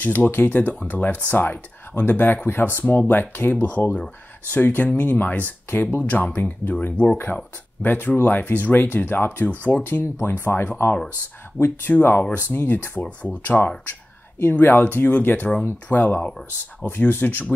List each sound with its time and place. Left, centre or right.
0.0 s speech: left
10.1 s speech: left
13.0 s speech: left